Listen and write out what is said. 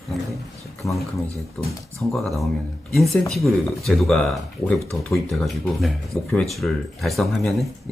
그런데 그만큼 이제 또 성과가 나오면 인센티브 제도가 올해부터 도입돼가지고 네. 목표 매출을 달성하면은.